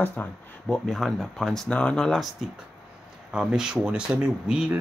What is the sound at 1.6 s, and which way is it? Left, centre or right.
Speech, centre.